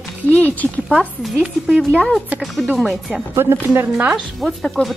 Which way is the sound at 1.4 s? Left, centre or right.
Centre.